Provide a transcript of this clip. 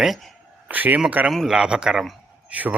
క్షేమకరం, లాభకరం. శుభం.